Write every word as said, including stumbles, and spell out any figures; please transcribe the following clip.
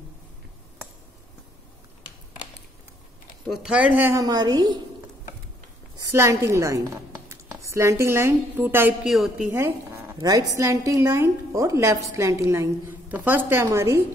तो थर्ड है हमारी slanting line. Slanting line two type की होती है, right slanting line और left slanting line. तो फर्स्ट है हमारी।